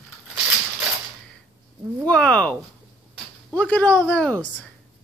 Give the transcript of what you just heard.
Whoa! Look at all those.